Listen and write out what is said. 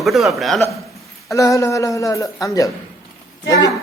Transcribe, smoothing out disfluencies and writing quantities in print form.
બટુ આપણે હાલો હાલો હાલો હાલો હાલો હાલો, આમ જાઓ.